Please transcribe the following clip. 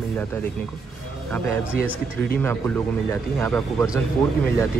मिल जाता है देखने को। यहाँ पे FZS की 3D में आपको लोगो मिल जाती है। यहाँ पे आपको वर्जन 4 की मिल जाती है।